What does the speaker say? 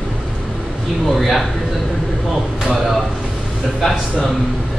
Chemoreactors, I think they're called, but it affects them.